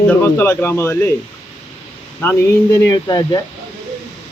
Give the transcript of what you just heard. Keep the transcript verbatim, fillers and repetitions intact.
ಧರ್ಮಸ್ಥಳ ಗ್ರಾಮದಲ್ಲಿ ನಾನು ಈ ಹಿಂದೆನೇ ಹೇಳ್ತಾ ಇದ್ದೆ.